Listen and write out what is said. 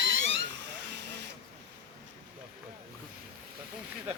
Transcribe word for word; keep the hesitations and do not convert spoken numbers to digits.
Та тут всі так.